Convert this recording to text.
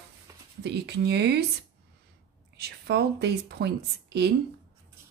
that you can use. You fold these points in.